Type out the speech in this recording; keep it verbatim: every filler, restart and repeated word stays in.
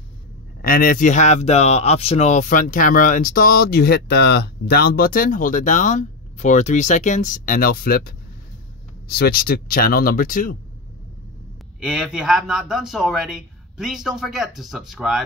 And if you have the optional front camera installed, you hit the down button, hold it down for three seconds, and it'll flip, switch to channel number two. If you have not done so already, please don't forget to subscribe.